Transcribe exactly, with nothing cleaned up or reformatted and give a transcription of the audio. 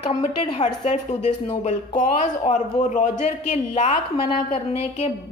Committed herself to this noble cause और वो Roger के लाख मना करने के।